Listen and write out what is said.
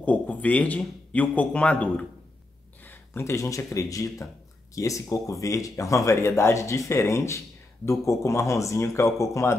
Coco verde e o coco maduro. Muita gente acredita que esse coco verde é uma variedade diferente do coco marronzinho, que é o coco maduro.